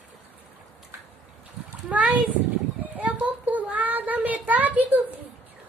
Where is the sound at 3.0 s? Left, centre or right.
Right.